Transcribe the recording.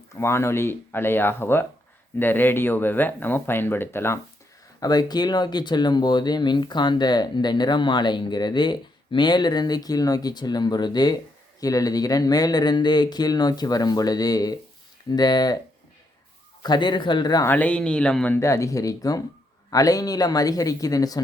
வானொலி அலையாகவோ இந்த ரேடியோ வேவை நம்ம பயன்படுத்தலாம். அப்போ கீழ்நோக்கி செல்லும்போது மின்காந்த இந்த நிறமாலைங்கிறது மேலிருந்து கீழ் நோக்கி செல்லும் பொழுது, கீழ் எழுதுகிறேன், மேலிருந்து கீழ் நோக்கி வரும் பொழுது இந்த கதிர்கள்ற அலைநீளம் வந்து அதிகரிக்கும். அலைநீளம் அதிகரிக்குதுன்னு சொன்னால்.